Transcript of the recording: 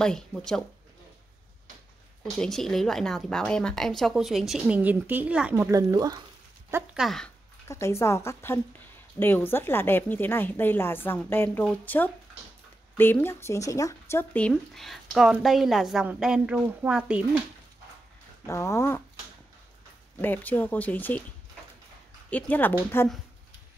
7 một chậu. Cô chú anh chị lấy loại nào thì báo em ạ. Em cho cô chú anh chị mình nhìn kỹ lại một lần nữa. Tất cả các cái giò, các thân đều rất là đẹp như thế này. Đây là dòng dendro chớp tím nhá chú anh chị nhá, chớp tím. Còn đây là dòng dendro hoa tím này. Đó, đẹp chưa cô chú anh chị? Ít nhất là 4 thân.